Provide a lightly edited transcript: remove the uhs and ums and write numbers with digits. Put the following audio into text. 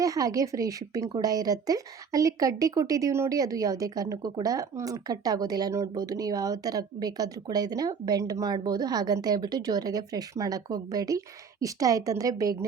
ಹಾಗೆ free shipping ಕೂಡ ಇರುತ್ತೆ. ಅಲ್ಲಿ ಕಡ್ಡಿ ಕೊಟ್ಟಿದ್ದೀವಿ ನೋಡಿ, ಅದು ಯಾವುದೇ ಕಾರಣಕ್ಕೂ ಕೂಡ ಕಟ್ ಆಗೋದಿಲ್ಲ. ನೋಡ್ಬೋದು, ನೀವು ಯಾವ ಥರ ಬೇಕಾದರೂ ಕೂಡ ಇದನ್ನು ಬೆಂಡ್ ಮಾಡ್ಬೋದು. ಹಾಗಂತ ಹೇಳ್ಬಿಟ್ಟು ಜೋರಾಗೆ ಪ್ರೆಸ್ ಮಾಡೋಕ್ಕೆ ಹೋಗಬೇಡಿ. ಇಷ್ಟ ಆಯ್ತಂದರೆ ಬೇಗನೆ.